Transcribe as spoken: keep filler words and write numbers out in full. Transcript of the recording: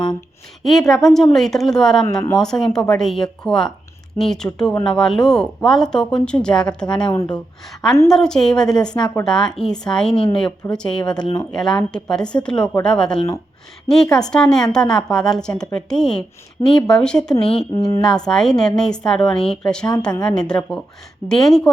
ఈ ప్రపంచంలో ఇతరుల ద్వారా మోసగింపబడే ఎక్కువ నీ చుట్టూ ఉన్న వాళ్ళు, వాళ్ళతో కొంచెం జాగ్రత్తగానే ఉండు. అందరూ చేయి వదిలేసినా కూడా ఈ సాయి నిన్ను ఎప్పుడూ చేయి వదలను, ఎలాంటి పరిస్థితుల్లో కూడా వదలను. నీ కష్టాన్ని అంతా నా పాదాల చెంత పెట్టి నీ భవిష్యత్తుని నా సాయి నిర్ణయిస్తాడు అని ప్రశాంతంగా నిద్రపో. దేనికో.